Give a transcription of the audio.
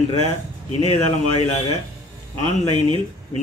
என்ற இணையதளம் வாயிலாக ஆன்லைனில்.